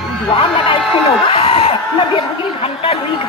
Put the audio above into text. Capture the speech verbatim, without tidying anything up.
दुआर लगाई थे न। कितना देर हो गई, घंटा दुई।